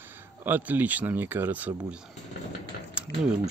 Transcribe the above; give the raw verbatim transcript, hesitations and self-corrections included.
Отлично, мне кажется, будет. Ну и ручка.